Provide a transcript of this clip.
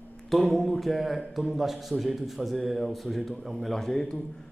Todo mundo acha que o seu jeito de fazer é o seu jeito, é o melhor jeito.